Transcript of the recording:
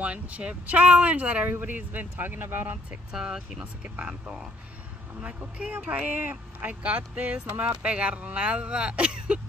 One chip challenge that everybody's been talking about on TikTok y no sé qué tanto. I'm like, okay, I'll try it. I got this. No me va a pegar nada.